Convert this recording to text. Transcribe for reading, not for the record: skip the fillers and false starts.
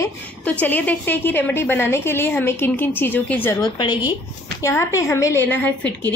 तो चलिए देखते हैं कि रेमेडी बनाने के लिए हमें किन किन चीज़ों की ज़रूरत पड़ेगी। यहाँ पे हमें लेना है फिटकिरी।